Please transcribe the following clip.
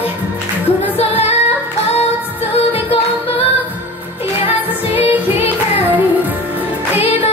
この空を包み込む優しい光。今。